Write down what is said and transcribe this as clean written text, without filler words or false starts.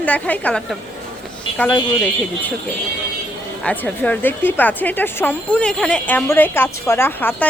দেখাই কালারগুলো দেখিয়ে দিচ্ছি। ওকে, আচ্ছা ভিউয়ার দেখতেই পাচ্ছেন এটা সম্পূর্ণ এখানে এমব্রয়ডারি কাজ করা, হাতা।